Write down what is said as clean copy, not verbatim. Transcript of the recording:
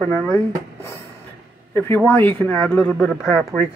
Definitely. If you want, you can add a little bit of paprika.